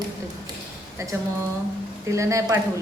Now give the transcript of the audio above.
दुखते, त्याच्यामुळं तिला नाही पाठवलं.